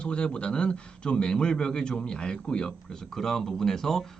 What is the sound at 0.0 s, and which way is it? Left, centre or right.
Speech, left.